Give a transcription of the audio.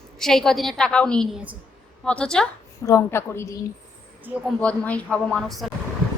সেই কদিনের টাকাও নিয়ে নিয়েছে, অথচ রংটা করিয়ে দিইনি। কীরকম বদমাইশ ভাবো মানুষ।